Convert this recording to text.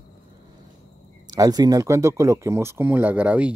Al final, cuando coloquemos como la gravilla,